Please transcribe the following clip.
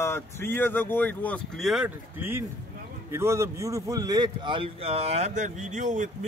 3 years ago it was cleared, cleaned. It was a beautiful lake. I have that video with me.